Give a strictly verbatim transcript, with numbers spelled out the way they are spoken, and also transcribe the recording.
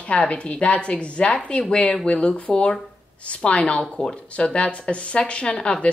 Cavity. That's exactly where we look for spinal cord. So that's a section of the